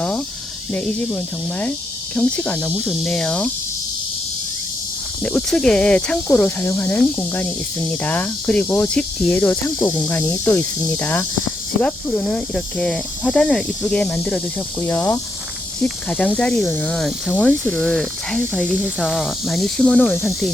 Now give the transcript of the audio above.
네, 이 집은 정말 경치가 너무 좋네요. 네, 우측에 창고로 사용하는 공간이 있습니다. 그리고 집 뒤에도 창고 공간이 또 있습니다. 집 앞으로는 이렇게 화단을 이쁘게 만들어 두셨고요. 집 가장자리로는 정원수를 잘 관리해서 많이 심어 놓은 상태입니다.